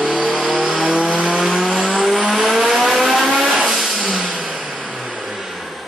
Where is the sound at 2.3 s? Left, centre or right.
Centre.